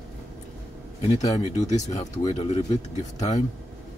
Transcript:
Anytime you do this, you have to wait a little bit, give time.